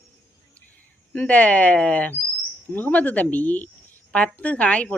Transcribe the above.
இந்த முகமது தம்பி 10 காய்.